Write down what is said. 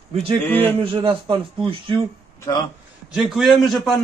My dziękujemy, że nas pan wpuścił. Co? Dziękujemy, że pan